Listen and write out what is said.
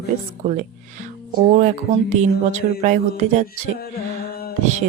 স্কুলে। ওর এখন 3 বছর প্রায় হতে যাচ্ছে। সে।